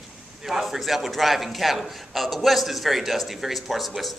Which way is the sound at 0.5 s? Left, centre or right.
Centre.